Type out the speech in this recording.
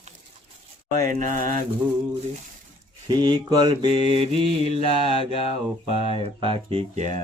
না ঘুরে, শিকল বেরি লাগাও পায় পাখি।